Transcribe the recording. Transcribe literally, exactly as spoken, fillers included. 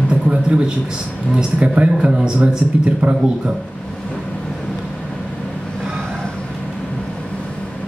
Такой отрывочек. У меня есть такая поэмка, она называется «Питер. Прогулка».